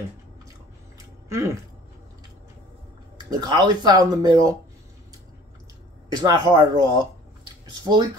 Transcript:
The cauliflower in the middle is not hard at all. It's fully